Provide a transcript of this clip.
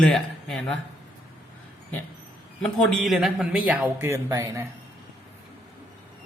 เลยอ่ะเห็นปะ เนี่ย มันพอดีเลยนะ มันไม่ยาวเกินไปนะ